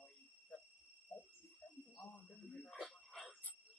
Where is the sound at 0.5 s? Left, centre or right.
Left.